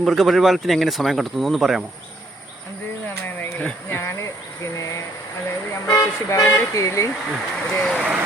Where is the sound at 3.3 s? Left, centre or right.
Left.